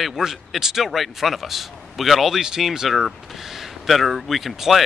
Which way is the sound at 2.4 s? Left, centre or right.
Centre.